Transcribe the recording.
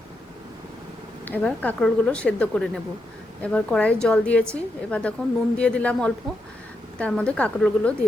এবার কাঁকরোলগুলো সেদ্ধ করে নেব। এবার কড়াইয়ে জল দিয়েছি, এবার দেখো নুন দিয়ে দিলাম অল্প, তার মধ্যে কাঁকরোলগুলো দিয়ে।